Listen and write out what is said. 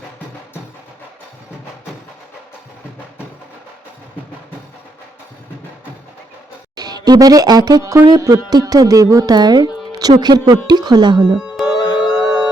এবারে এক এক করে প্রত্যেকটা দেবতার চোখের পট্টি খোলা হলো।